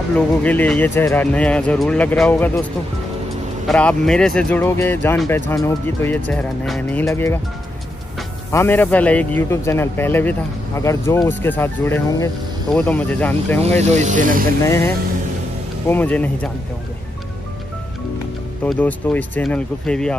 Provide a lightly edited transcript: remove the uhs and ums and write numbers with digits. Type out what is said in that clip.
आप लोगों के लिए ये चेहरा नया ज़रूर लग रहा होगा दोस्तों, पर आप मेरे से जुड़ोगे, जान पहचान होगी तो ये चेहरा नया नहीं लगेगा। हाँ, मेरा पहले एक यूट्यूब चैनल पहले भी था, अगर जो उसके साथ जुड़े होंगे तो वो तो मुझे जानते होंगे, जो इस चैनल पर नए हैं वो मुझे नहीं जानते होंगे। तो दोस्तों इस चैनल को फिर भी।